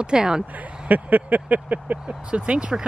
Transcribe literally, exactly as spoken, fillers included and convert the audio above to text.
Town. So thanks for coming.